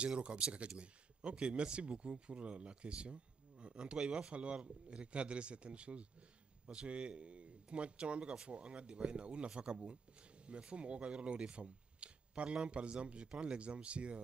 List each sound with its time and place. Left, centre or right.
0.0 s speech: right